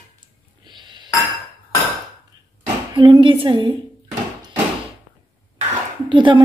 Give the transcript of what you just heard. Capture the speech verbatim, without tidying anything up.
हलवून घ्यायचं आहे. दुधामध्ये.